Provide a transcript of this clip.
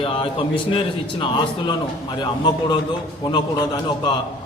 ఆ యొక్క మిషనరీస్ ఇచ్చిన ఆస్తులను మరి అమ్మకూడదు, కొనకూడదు అని ఒక